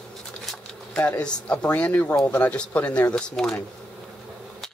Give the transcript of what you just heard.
That is a brand new roll that I just put in there this morning.